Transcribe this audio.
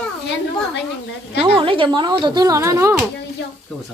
Nó lấy giờ món nó từ từ lò nó.